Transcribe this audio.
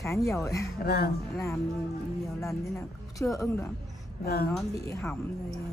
Khá nhiều ấy. Vâng. Làm nhiều lần nên là chưa ưng được. Vâng. Nó bị hỏng rồi.